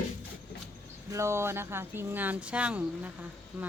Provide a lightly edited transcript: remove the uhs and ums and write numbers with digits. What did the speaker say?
รอนะคะ ทีมงานช่างนะคะมา